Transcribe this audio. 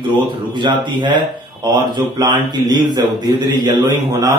growth रुक जाती है और जो प्लांट की लीव्स है वो धीरे धीरे येलोइंग होना